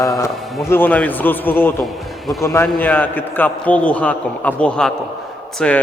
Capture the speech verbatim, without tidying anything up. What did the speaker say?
Можливо, навіть з розворотом, виконання кидка полугаком або гаком. Це